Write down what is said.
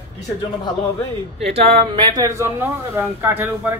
কিসের জন্য ভালো হবে? এটা ম্যাটের জন্য এবং কাঠের উপরে।